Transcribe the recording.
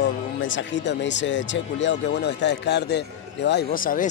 Un mensajito y me dice, che, culiao, qué bueno que está Descarte. Le digo, ay, vos sabés.